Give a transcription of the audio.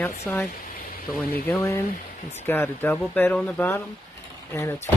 Outside, but when you go in, it's got a double bed on the bottom and a